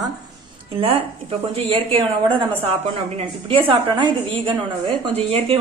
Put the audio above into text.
இல்லை இப்போ கொஞ்சம் இயற்கை உணவோட நம்ம சாப்பிடணும் அப்படின்னு நினைச்சு இப்படியே சாப்பிட்டோம்னா இது வீகன் உணவு. கொஞ்சம் இயற்கை.